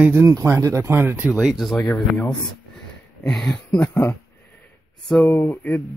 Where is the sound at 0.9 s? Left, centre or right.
Right.